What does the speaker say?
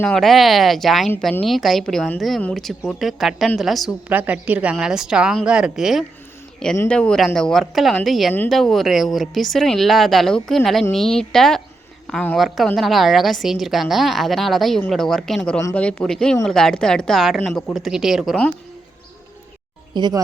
Join பண்ணி கைப்பிடி வந்து முடிச்சு போட்டு கட்டணத்தில் சூப்பராக கட்டியிருக்காங்க. நல்லா ஸ்ட்ராங்காக இருக்குது. எந்த ஒரு அந்த ஒர்க்கில் வந்து எந்த ஒரு ஒரு பிசுறும் இல்லாத அளவுக்கு நல்லா நீட்டாக ஒர்க்கை வந்து நல்லா அழகாக செஞ்சுருக்காங்க. அதனால தான் இவங்களோட ஒர்க்கு எனக்கு ரொம்பவே பிடிக்கும். இவங்களுக்கு அடுத்து அடுத்து ஆர்டர் நம்ம கொடுத்துக்கிட்டே இருக்கிறோம். இதுக்கு.